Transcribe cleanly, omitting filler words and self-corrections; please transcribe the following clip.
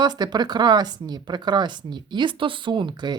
Прекрасні, прекрасні і стосунки,